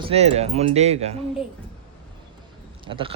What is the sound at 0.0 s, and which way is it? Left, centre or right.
Speech, centre.